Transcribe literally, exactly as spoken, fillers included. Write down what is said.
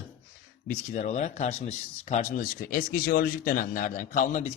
bitkiler olarak karşımıza, karşımıza çıkıyor. Eski jeolojik dönemlerden kalma bitkiler.